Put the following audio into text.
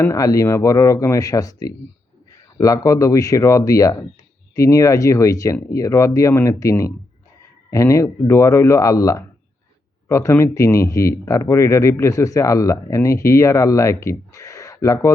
আলিমা, বড় রকমের শাস্তি। লাকদ অবশ্যই রদিয়া, তিনি রাজি হয়েছেন। রদিয়া মানে তিনি, এখানে ডোয়ার হইল আল্লাহ, প্রথমে তিনি হি, তারপরে এটা রিপ্লেস হচ্ছে আল্লাহ, এখানে হি আর আল্লাহ একই। লাকদ।